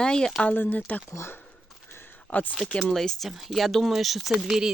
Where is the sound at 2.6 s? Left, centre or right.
Centre.